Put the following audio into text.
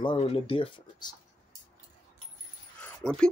Learn the difference. When people